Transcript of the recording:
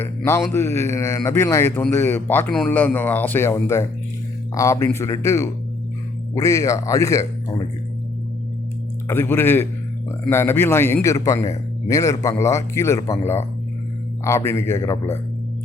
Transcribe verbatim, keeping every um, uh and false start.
நான் வந்து நபிகள் நாயகத்தை வந்து பார்க்கணுன்ல அந்த ஆசையாக வந்தேன் அப்படின்னு சொல்லிட்டு ஒரே அழுகை அவனுக்கு. அதுக்கு பிறகு நான் நபிகள் நாயகம் எங்கே இருப்பாங்க, மேலே இருப்பாங்களா கீழே இருப்பாங்களா அப்படின்னு கேட்குறாப்புல.